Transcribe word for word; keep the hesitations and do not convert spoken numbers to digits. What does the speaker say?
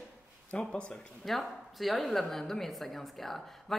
Jag hoppas verkligen det. Ja, så jag lämnar ändå med ett så här ganska,